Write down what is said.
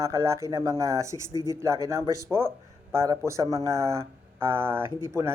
Kalaki ng mga 6-digit lucky numbers po para po sa mga hindi po.